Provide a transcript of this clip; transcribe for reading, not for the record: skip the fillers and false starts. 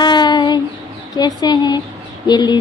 हाय, कैसे हैं? ये।